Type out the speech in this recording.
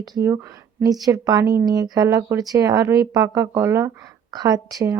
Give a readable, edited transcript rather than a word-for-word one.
কেউ নিচের পানি নিয়ে খেলা করছে আর ওই পাকা কলা খাচ্ছে।